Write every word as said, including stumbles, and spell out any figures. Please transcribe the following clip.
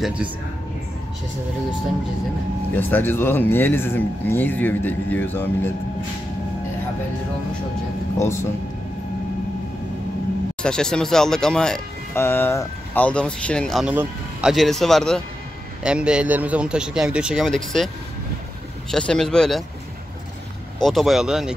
Geleceğiz. Şaseleri göstermeyeceğiz değil mi? Göstereceğiz oğlum. Niye izlesin? Niye izliyor video, videoyu o zaman millet? E, haberleri olmuş olacak. Olsun. Şasemizi aldık ama e, aldığımız kişinin, Anıl'ın acelesi vardı. Hem de ellerimize bunu taşırken video çekemedik size. Şasemiz böyle. Otoboyalı.